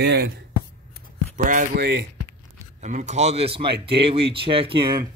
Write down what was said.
And Bradley, I'm gonna call this my daily check-in.